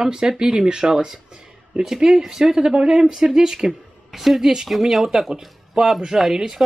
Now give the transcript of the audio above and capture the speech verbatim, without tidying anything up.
Там вся перемешалась. Ну, теперь все это добавляем в сердечки. Сердечки у меня вот так вот пообжарились.